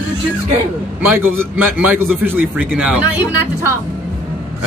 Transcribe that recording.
Legit scared. Michael's officially freaking out. We're not even at the top.